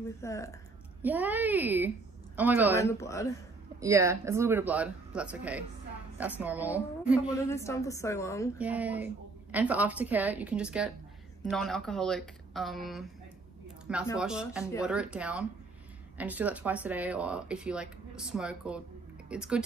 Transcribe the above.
With that. Yay! Oh my god. Don't mind the blood. Yeah, there's a little bit of blood, but that's okay. That's normal. I've wanted this done for so long. Yay. And for aftercare, you can just get non-alcoholic mouthwash and water it down, and just do that twice a day, or if you like smoke, or it's good.